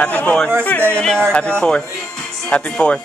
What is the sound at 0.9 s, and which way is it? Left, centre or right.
A man's voice, centre.